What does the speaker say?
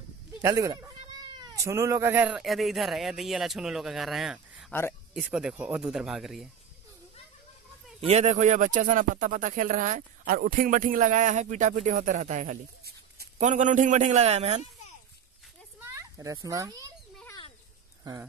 जल्दी बोला। छुनू लोग का घर ये इधर है, ये वाला छुनू लोग का घर है। और इसको देखो वो उधर भाग रही है। ये देखो ये बच्चा सा ना पत्ता पत्ता खेल रहा है और उठिंग बठिंग लगाया है, पीटा पीटी होते रहता है खाली। कौन कौन उठिंग बठिंग लगाया मेहन? रेशमा। हाँ।